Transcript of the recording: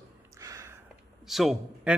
So,